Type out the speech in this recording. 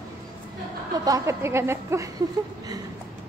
Natakot yung anak ko.